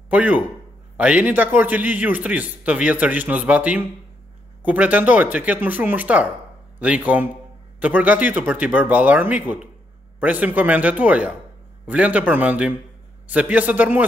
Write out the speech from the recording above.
Po ju, a jeni dakord që ligji i ushtrisë të vihet sërish në zbatim, ku pretendohet që ketë më shumë ushtarë dhe një komb të përgatitur për t'i bërë ballë armikut? Presim komentet tuaja. Vlen të përmendim se pjesë dërrmuese.